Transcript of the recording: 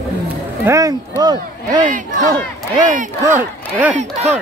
앵콜, 앵콜, 앵콜, 앵콜.